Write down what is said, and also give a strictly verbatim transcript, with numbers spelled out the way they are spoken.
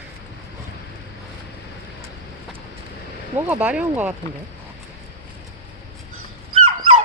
뭐가 마려운 것 같은데?